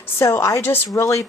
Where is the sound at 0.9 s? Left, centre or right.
Left.